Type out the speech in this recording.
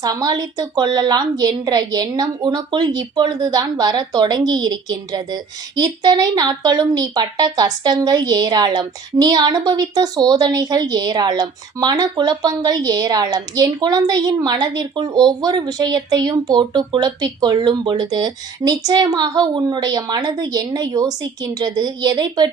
சமாளித்து கொள்ளலாம் என்ற எண்ணம் உனக்குள் இப்பொழுதுதான் வர தொடங்கி இருக்கின்றது. இத்தனை நாட்களும் நீ பட்ட கஷ்டங்கள் ஏராளம், நீ அனுபவித்த சோதனைகள் ஏராளம், மனக்குழப்பங்கள் ஏராளம். என் குழந்தையின் மனதிற்குள் ஒவ்வொரு விஷயத்தையும் போட்டு குழப்பிக் கொள்ளும் பொழுது நிச்சயமாக உன்னுடைய மனது என்ன யோசிக்கின்றது, எதை பற்றி